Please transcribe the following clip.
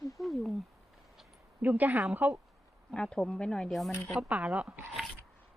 ยุง ยุงจะหามเข้า เอาถมไปหน่อยเดี๋ยวมัน เข้าป่าแล้ว